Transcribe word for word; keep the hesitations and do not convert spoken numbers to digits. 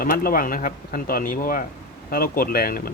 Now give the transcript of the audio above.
ระมัดระวังนะครับ ขั้นตอนนี้เพราะว่าถ้าเรากดแรงเนี่ยมัน